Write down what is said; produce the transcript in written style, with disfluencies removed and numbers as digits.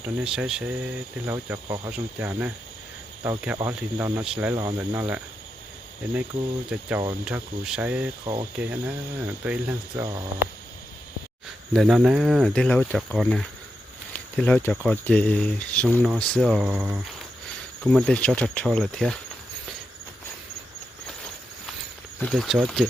Rau nej saib seb tij laug cov qos ho zoo cas na. Tau kiag ob hlis ntau no tsis laib los ntawm no lawm. Es nej kuj caum caum nrog kuv saib qos ua ke thiab na, tuaj ib leeg xwb os. Ntawm no na, tij laug cov qos na, tij laug cov qos ces zoo no xwb os. Kuj muaj tej tsob rho rho lawm thiab. Muaj tej tsob ces.